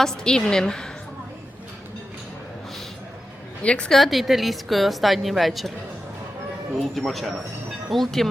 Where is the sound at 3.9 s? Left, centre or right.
Centre.